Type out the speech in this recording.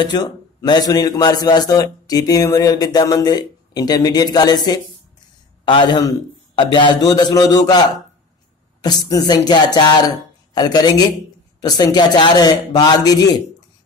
बच्चों, मैं Sunil Kumar Srivastava, TP memorial Vidya Mandir intermediate college से। आज हम अभ्यास 2.2 का प्रश्न संख्या 4 हल करेंगे। प्रश्न संख्या 4 है, भाग दीजिए।